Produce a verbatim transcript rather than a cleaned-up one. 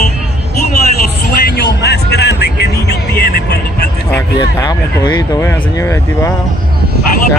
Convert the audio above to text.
Uno de los sueños más grandes que el niño tiene cuando participa. Aquí estamos, toditos, vean, señores, activados. Vamos.